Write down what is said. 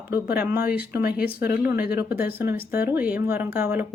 అప్పుడు బ్రహ్మ, విష్ణు, మహేశ్వరులు నిజరూప దర్శనం ఇస్తారు. ఏం వరం కావాలో.